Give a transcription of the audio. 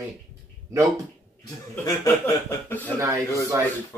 Me, nope. And I just like.